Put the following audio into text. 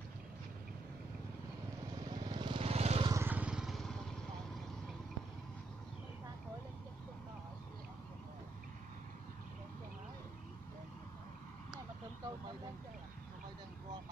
មកត្រឹមកូនខ្ញុំលែងចេះ។ សូម្បីតែគាត់។